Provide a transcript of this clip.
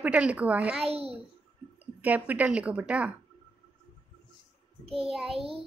Capital लिखो। I. Capital लिखो बेटा। KI।